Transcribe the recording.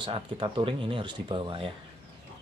Saat kita touring ini harus dibawa ya.